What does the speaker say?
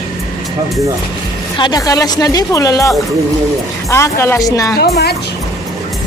Half dinar. Hada kalas na di po lala. Ah, kalas na. How much?